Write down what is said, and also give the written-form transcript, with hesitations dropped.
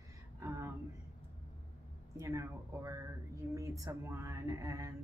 You know, or you meet someone and